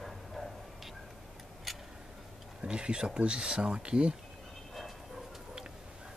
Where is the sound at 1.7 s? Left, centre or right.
Centre.